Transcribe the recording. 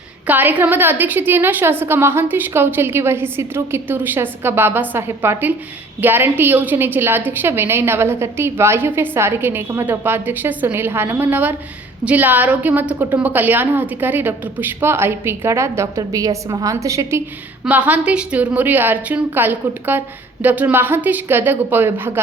ಕಾರ್ಯಕ್ರಮದ ಅಧ್ಯಕ್ಷತೆಯನ್ನು ಶಾಸಕ ಮಹಾಂತೇಶ್ ಕೌಜಲಗಿ ವಹಿಸಿದ್ರು. ಕಿತ್ತೂರು ಶಾಸಕ ಬಾಬಾ ಸಾಹೇಬ್ ಪಾಟೀಲ್, ಗ್ಯಾರಂಟಿ ಯೋಜನೆ ಜಿಲ್ಲಾಧ್ಯಕ್ಷ ವಿನಯ್ ನವಲಗಟ್ಟಿ, ವಾಯುವ್ಯ ಸಾರಿಗೆ ನಿಗಮದ ಉಪಾಧ್ಯಕ್ಷ ಸುನೀಲ್ ಹನುಮನ್ನವರ್, ಜಿಲ್ಲಾ ಆರೋಗ್ಯ ಮತ್ತು ಕುಟುಂಬ ಕಲ್ಯಾಣ ಅಧಿಕಾರಿ doctor Pushpa IP Gada, doctor BS Mahantashetty, Mahantesh Turmuri, Arjun Kalkutkar, doctor Mahantesh Gadag, ಉಪವಿಭಾಗ.